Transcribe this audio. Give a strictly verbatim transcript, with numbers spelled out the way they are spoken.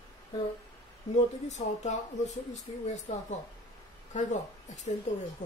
ꯀꯩꯅꯣ ꯅꯣꯔꯠꯇꯒꯤ ꯁꯥꯎꯠꯇ ꯑꯃꯁꯨꯡ ꯏꯁꯇꯒꯤ ꯋꯦꯁꯇ ꯀꯣ ꯈꯔꯀꯣ ꯑꯦꯛꯁꯇꯦꯟ ꯇꯧꯋꯦꯕꯀꯣ।